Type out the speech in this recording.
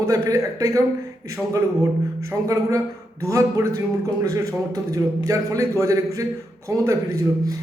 ফিরে একটাই কারণ, এই সংখ্যালঘু ভোট। সংখ্যালঘুরা দুহাত ভরে তৃণমূল কংগ্রেসের সমর্থন দিয়েছিল, যার ফলে 2021-এ ক্ষমতায় ফিরেছিল।